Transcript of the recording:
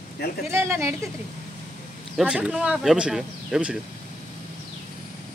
ಇಲ್ಲ ಇಲ್ಲ, ನಡೀತೈತ್ರಿ. ಎಬ್ಸಿಡಿ ಎಬ್ಸಿಡಿ ಎಬ್ಸಿಡಿ.